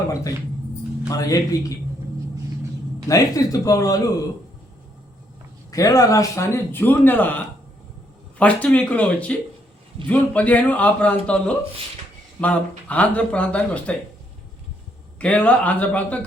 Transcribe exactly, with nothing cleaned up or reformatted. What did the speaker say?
పడతాయి మన ఏపీకి. నైరుతి ఋతుపవనాలు కేరళ రాష్ట్రాన్ని జూన్ నెల ఫస్ట్ వీక్లో వచ్చి జూన్ పదిహేను ఆ ప్రాంతాల్లో మన ఆంధ్ర ప్రాంతానికి వస్తాయి. కేరళ, ఆంధ్ర ప్రాంతం.